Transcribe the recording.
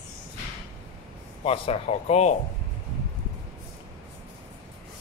哇塞，好高！